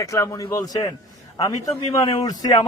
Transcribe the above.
দেখলাম উনি বলছেন, আমি তো বিমানে উঠছি।